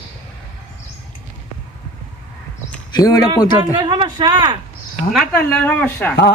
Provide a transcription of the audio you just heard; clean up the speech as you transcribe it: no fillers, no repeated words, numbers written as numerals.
সে ওটা করতে সমস্যা না তাহলে সমস্যা। হ্যাঁ।